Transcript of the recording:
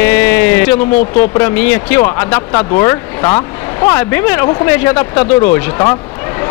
Você não montou pra mim aqui, ó, adaptador, tá? Ó, é bem melhor, eu vou comer de adaptador hoje, tá?